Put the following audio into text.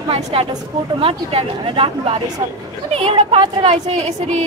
Status फोटोमा tic tac राख्नु भएको रहेछ। अनि एउटा पात्रलाई चाहिँ यसरी।